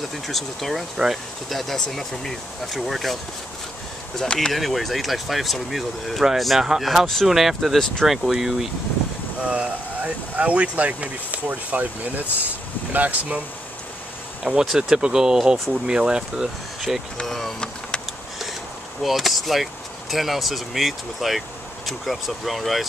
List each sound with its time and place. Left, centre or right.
0.3 s speech: centre
4.2 s speech: centre
4.5 s speech: centre
9.4 s speech: right
14.4 s speech: centre
15.7 s speech: centre
17.3 s vehicle: centre
19.0 s speech: centre